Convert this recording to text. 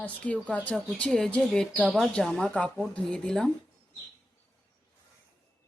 আজকেও কাচাকুচি, এই যে বেড কাভার, জামা কাপড় ধুয়ে দিলাম।